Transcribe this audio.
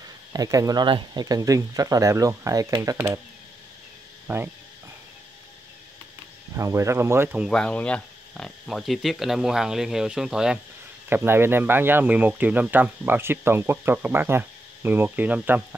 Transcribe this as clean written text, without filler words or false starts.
Hai kênh của nó đây, hai kênh ring rất là đẹp luôn, hai kênh rất là đẹp. Đấy. Hàng về rất là mới, thùng vàng luôn nha. Đấy, mọi chi tiết anh em mua hàng liên hệ số điện thoại em. Cặp này bên em bán giá là 11 triệu 500, bao ship toàn quốc cho các bác nha. 11 triệu 500.